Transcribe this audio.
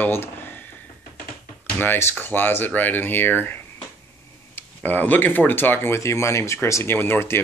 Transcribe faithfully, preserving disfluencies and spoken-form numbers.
Nice closet right in here. Uh, looking forward to talking with you. My name is Chris again with North D F.